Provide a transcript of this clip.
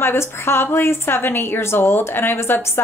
I was probably 7, 8 years old, and I was obsessed.